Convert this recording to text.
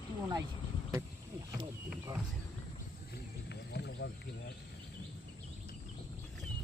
নাই। সব।